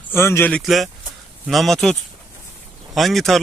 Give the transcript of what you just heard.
Öncelikle nematot hangi tarla